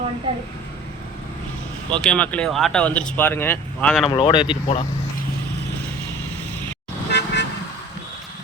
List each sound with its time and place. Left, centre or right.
2.0 s speech: centre
4.1 s speech: centre
7.1 s car: left